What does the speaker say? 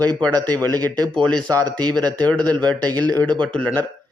புகைப்படத்தை வெளியிட்டு போலீசார் தீவிர தேடுதல் வேட்டையில் ஈடுபட்டுள்ளனர்.